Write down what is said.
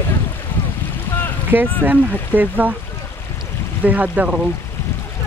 קסם הטבע והדרו.